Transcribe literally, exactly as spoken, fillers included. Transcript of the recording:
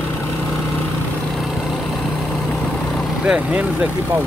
Terrenos aqui baldios.